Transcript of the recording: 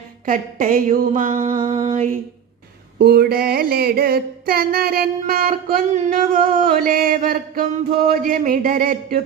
കട്ടയുമായി. ഉടലെടുത്ത നരന്മാർക്കൊന്നുപോലേവർക്കും ഭോജ്യമിടരറ്റു.